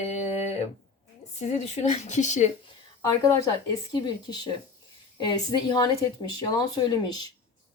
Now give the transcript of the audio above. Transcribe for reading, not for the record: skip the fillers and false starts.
Sizi düşünen kişi arkadaşlar eski bir kişi. Size ihanet etmiş, yalan söylemiş.